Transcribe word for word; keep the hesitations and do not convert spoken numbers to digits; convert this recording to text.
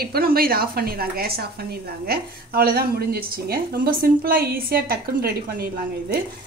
இப்போ நம்ம இதை ஆஃப் பண்ணிடலாம், கேஸ் ஆஃப் பண்ணிடலாங்க. அவ்வளோதான், முடிஞ்சிருச்சுங்க. ரொம்ப சிம்பிளாக ஈஸியாக டக்குன்னு ரெடி பண்ணிடலாங்க இது.